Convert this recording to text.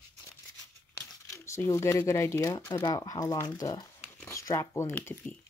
So you'll get a good idea about how long the strap will need to be.